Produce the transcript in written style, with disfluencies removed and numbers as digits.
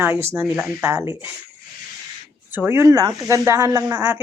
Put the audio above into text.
Ayos na nila ang tali. So, yun lang. Kagandahan lang ng aking